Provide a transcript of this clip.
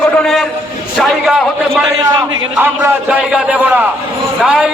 সংগঠনের জায়গা হতে পারে না, আমরা জায়গা দেব না। তাই।